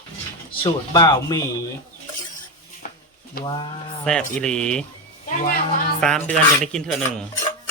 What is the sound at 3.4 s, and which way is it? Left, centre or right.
Cutlery, centre.